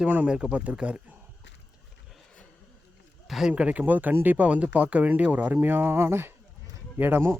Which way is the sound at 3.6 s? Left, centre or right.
Right.